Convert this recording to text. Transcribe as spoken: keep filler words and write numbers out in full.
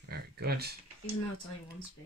Very good. Even though it's only one space.